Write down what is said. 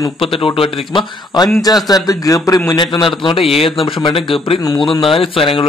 38 വോട്ടുമായിട്ട് നിൽക്കുമ്പോൾ അഞ്ചാം സ്ഥാനത്ത് ഗബ്രി മുന്നേറ്റം നടത്തുന്നുണ്ട്. ഏത് നിമിഷം വേണമെങ്കിലും ഗബ്രി 3-4 സ്ഥാനങ്ങളിൽ.